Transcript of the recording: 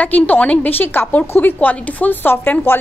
কিন্তু অনেক বেশি কাপড় খুবই কোয়ালিটিফুল, সফট অ্যান্ড।